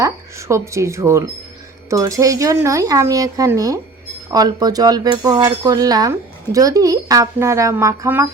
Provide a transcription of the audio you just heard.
সবজি ঝোল। তো সেই জন্যই আমি এখানে অল্প জল ব্যবহার করলাম। যদি আপনারা মাখা মাখা।